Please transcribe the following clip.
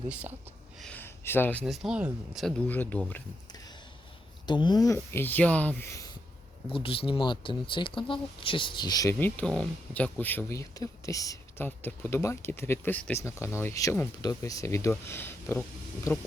50. Зараз не знаю, це дуже добре. Тому я буду знімати на цей канал частіше відео. Дякую, що ви їх дивитесь. Ставте вподобайки та підписуйтесь на канал, якщо вам подобається відео про.